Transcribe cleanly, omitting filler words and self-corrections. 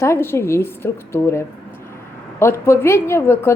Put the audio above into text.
Także jej strukturę. Odpowiednio.